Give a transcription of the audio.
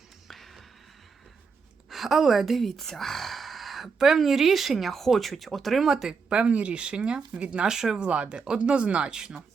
Але дивіться, певні рішення хочуть отримати певні рішення від нашої влади. Однозначно.